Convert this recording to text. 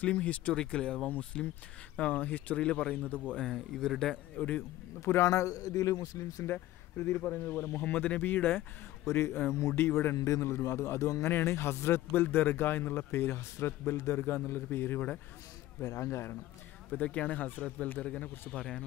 മുസ്ലിം historical അഥവാ മുസ്ലിം ഹിസ്റ്ററിയിൽ പറയുന്നത് ഇവരുടെ ഒരു പുരാണ ഇതിൽ മുസ്ലിംസിന്റെ രീതിയിൽ പറയുന്നത് പോലെ മുഹമ്മദ് നബിയുടെ ഒരു മുടി ഇവിടെ ഉണ്ട് എന്നുള്ളൊരു അതും അങ്ങനെയാണ് ഹസ്രത് ബൽ ദർഗ എന്നുള്ള പേര്, ഹസ്രത് ബൽ ദർഗ എന്നുള്ളൊരു പേര് ഇവിടെ വരാൻ കാരണം. അപ്പോൾ ഇതൊക്കെയാണ് ഹസ്രത് ബൽ ദർഗനെ കുറിച്ച് പറയാനുള്ളത്.